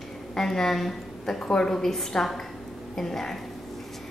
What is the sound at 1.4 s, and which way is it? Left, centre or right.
Speech, centre.